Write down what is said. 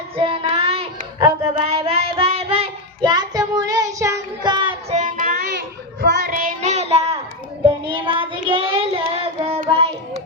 नाही. अग bye bye bye bye, याचमुळे शंकाच नाही. फॉरेनला धनी माझ गेलं ग बाय.